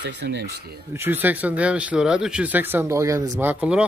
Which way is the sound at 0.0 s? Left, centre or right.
Right.